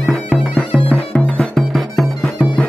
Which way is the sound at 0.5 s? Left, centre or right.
Centre.